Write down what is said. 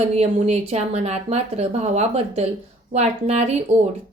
पण यमुनेच्या मनात मात्र भावाबद्दल वाटणारी ओढ.